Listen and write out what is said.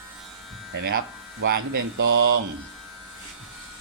เห็นไหมครับ วางขึ้นไปตรง